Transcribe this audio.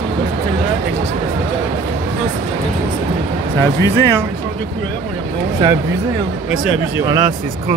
Celle-là, C'est abusé, hein. On change de couleur, on les revend. C'est abusé, hein. Ouais, c'est abusé, ouais. Voilà, c'est